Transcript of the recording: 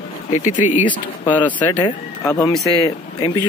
83 east पर set है। अब हम इसे MPG।